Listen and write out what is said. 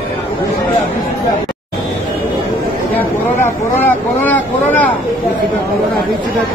Corona, corona, corona, corona. 20 रुपया corona, 20 रुपया।